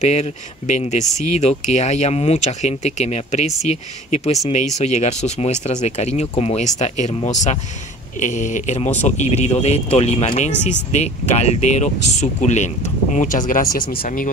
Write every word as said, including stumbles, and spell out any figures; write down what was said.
Bendecido, que haya mucha gente que me aprecie, y pues me hizo llegar sus muestras de cariño como esta hermosa, eh, hermoso híbrido de Tolimanensis de caldero suculento. Muchas gracias, mis amigos.